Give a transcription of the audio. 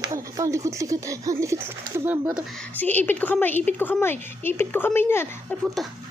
Ang likot, likot, ang likot. Ng bata. Sige, ipit ko kamay, ipit ko kamay, ipit ko kamay niyan. Ay, puta.